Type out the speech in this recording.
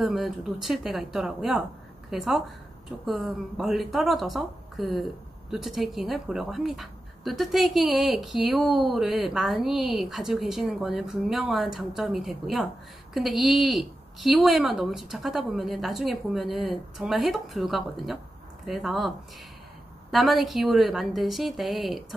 좀 놓칠 때가 있더라고요. 그래서 조금 멀리 떨어져서 그 note taking을 보려고 합니다. Note taking의 기호를 많이 가지고 계시는 거는 분명한 장점이 되고요. 근데 이 기호에만 너무 집착하다 보면은 나중에 보면은 정말 해독 불가거든요. 그래서 나만의 기호를 만드시되.